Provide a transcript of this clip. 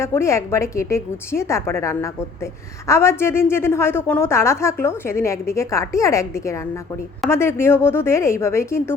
করি একবারে কেটে গুছিয়ে তারপরে রান্না করতে। আবার যেদিন যেদিন হয়তো কোনো তাড়া থাকলো সেদিন একদিকে কাটি আর একদিকে রান্না করি। আমাদের গৃহবধূদের এইভাবেই কিন্তু।